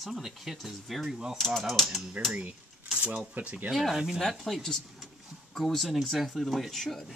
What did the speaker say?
Some of the kit is very well thought out and very well put together. Yeah, I mean, that plate just goes in exactly the way it should.